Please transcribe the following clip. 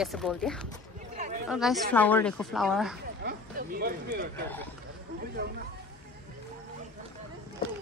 ऐसे बोल दिया। और गाइस फ्लावर देखो, फ्लावर।